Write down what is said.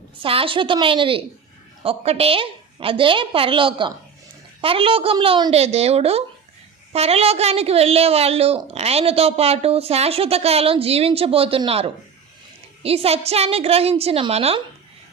శాశ్వతమైనవి ఒక్కటే, అదే పరలోకం. పరలోకంలో ఉండే దేవుడు, పరలోకానికి వెళ్ళే వాళ్ళు ఆయనతో పాటు శాశ్వత కాలం జీవించబోతున్నారు. ఈ సత్యాన్ని గ్రహించిన మనం